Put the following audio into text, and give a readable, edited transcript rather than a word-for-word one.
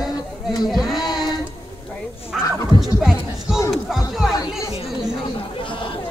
Raise your hand. I'm gonna put you back in school because you ain't listening to me.